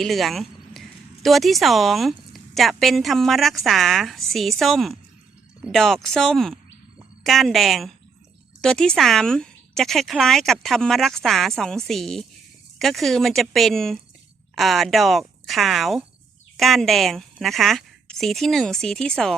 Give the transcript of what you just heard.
เหลือง ตัวที่2จะเป็นธรรมรักษาสีส้ม ดอกส้ม ก้านแดง ตัวที่3จะคล้ายๆกับธรรมรักษาสองสี ก็คือมันจะเป็น ดอกขาว ก้านแดงนะคะ สีที่1สีที่